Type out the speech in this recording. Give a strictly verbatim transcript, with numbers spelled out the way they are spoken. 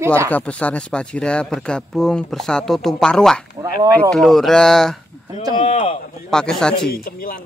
Keluarga besar Nispajira bergabung bersatu tumpah ruah di Gelora Pakisaji.